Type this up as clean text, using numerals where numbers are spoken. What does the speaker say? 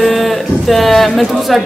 The Medusa.